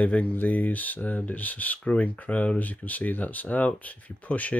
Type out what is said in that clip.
These, and it's a screwing crown, as you can see, that's out. If you push